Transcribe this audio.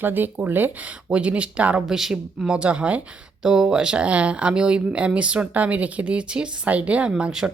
দিয়ে করলে ওই জিনিসটা আরও বেশি মজা হয়। তো আমি ওই মিশ্রণটা আমি রেখে দিয়েছি সাইডে। আমি মাংস।